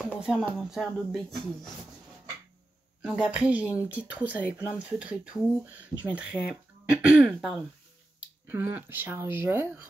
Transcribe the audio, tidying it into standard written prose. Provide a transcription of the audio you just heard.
On referme avant de faire d'autres bêtises. Donc après, j'ai une petite trousse avec plein de feutres et tout. Je mettrai, pardon, mon chargeur.